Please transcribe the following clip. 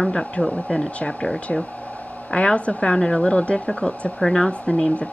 Up to it within a chapter or two. I also found it a little difficult to pronounce the names of